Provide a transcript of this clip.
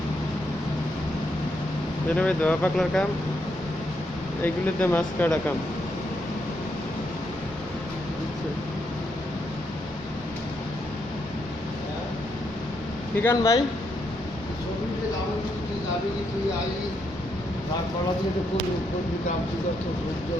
এটা ভাই ধোয়া পাকলার কাম, এগুলোতে মাছ কাটা কাম। কি কান ভাই? তুই যাবি তুই আই।